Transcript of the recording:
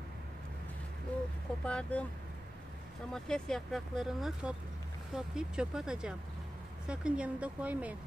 Bu kopardığım domates yapraklarını toplayıp çöpe atacağım. Sakın yanında koymayın.